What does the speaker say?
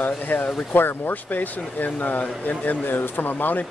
require more space from a mounting